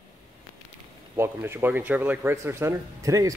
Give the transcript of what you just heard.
Welcome to Sheboygan Chevrolet Chrysler Center. Today is